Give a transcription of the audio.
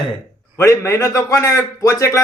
વળી મહિનો તો કોને 5 લાખ.